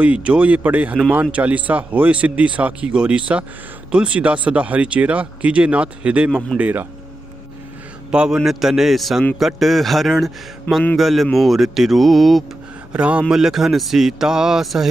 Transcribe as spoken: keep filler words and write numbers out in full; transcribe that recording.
जो ये पढ़े हनुमान चालीसा, होए सिद्धि साखी गौरीसा। तुलसीदास सदा हरिचेरा, कीजे नाथ हृदय मम डेरा। पवन तनय संकट हरण, मंगल मूर्ति रूप। राम लखन सीता सहित।